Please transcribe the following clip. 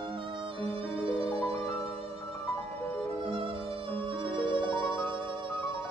(no speech)